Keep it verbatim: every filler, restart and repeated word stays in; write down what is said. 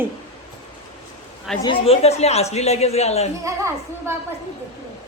आशीष बोल कसले असली लगेच घाला. मी झाला हसू बापासनी घेतलं.